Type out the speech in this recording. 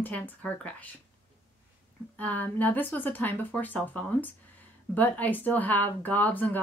Intense car crash. Now this was a time before cell phones, but I still have gobs and